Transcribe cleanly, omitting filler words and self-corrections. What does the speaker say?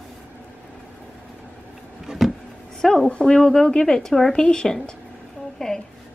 So we will go give it to our patient. Okay.